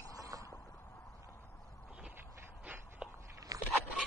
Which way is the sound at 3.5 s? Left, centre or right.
Right.